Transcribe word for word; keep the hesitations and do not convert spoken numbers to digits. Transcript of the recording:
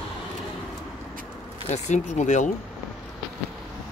É simples modelo.